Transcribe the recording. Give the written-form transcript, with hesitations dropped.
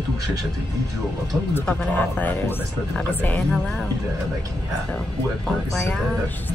شاشة الفيديو وطاولة 12 and a half later, I'll be saying hello. So, bon voyage.